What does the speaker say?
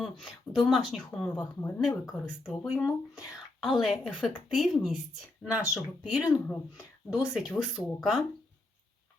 В домашніх умовах ми не використовуємо, але ефективність нашого пілінгу досить висока.